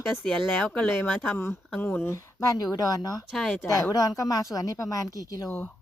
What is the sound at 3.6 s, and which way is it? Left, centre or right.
Speech, left.